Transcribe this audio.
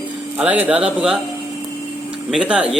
అలాగే దాదాపుగా మిగతా